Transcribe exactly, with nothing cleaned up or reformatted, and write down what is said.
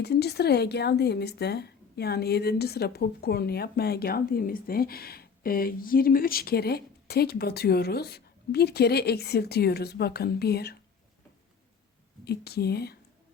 yedinci sıraya geldiğimizde, yani yedinci sıra popcorn'u yapmaya geldiğimizde yirmi üç kere tek batıyoruz. Bir kere eksiltiyoruz. Bakın bir, iki,